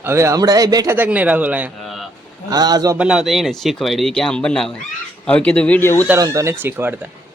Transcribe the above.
હવે હમણાં એ બેઠા હતા કે નહીં રાહુલ અહીંયા? આ જો બનાવતા એને જ શીખવાડ્યું કે આમ બનાવાય. હવે કીધું વિડીયો ઉતારવાનું તો નથી શીખવાડતા.